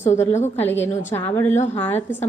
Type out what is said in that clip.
సోదరులకు కలిగెను. చావడిలో హారతి.